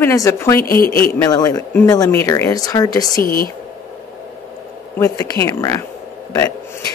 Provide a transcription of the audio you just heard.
Is a 0.88 millimeter. It's hard to see with the camera, but.